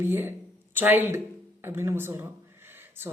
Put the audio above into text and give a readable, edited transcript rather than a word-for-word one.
Child அப்படின்னு நம்ம சொல்கிறோம். ஸோ.